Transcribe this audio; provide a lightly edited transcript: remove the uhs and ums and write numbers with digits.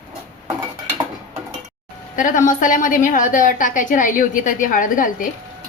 तर आता मसाल्यामध्ये मी हळद टाकायची राहिली होती, तर ती हळद घालते.